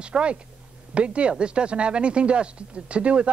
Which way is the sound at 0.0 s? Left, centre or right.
Right.